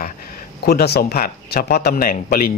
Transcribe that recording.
คุณสมบัติเฉพาะตำแหน่งปริญ